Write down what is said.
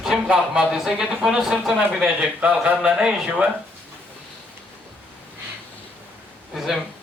Kim kalkmadıysa gidip onun sırtına binecek. Kalkanla ne işi var? Bizim